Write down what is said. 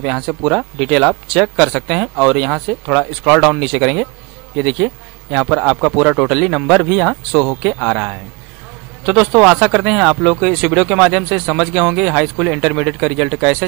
यहाँ से पूरा डिटेल आप चेक कर सकते हैं। और यहाँ से थोड़ा स्क्रॉल डाउन नीचे करेंगे, ये देखिए यहाँ पर आपका पूरा टोटली नंबर भी यहाँ शो होके आ रहा है। तो दोस्तों आशा करते हैं आप लोग इस वीडियो के माध्यम से समझ गए होंगे high school intermediate का रिजल्ट कैसे।